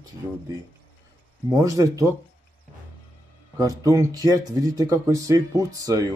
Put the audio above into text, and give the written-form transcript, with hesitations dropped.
Ljudi. Možda je to Cartoon Cat, vidite kako je svi pucaju.